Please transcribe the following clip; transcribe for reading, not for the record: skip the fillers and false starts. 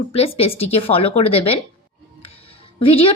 Place পেজটিকে follow করে দেবেন। ভিডিও।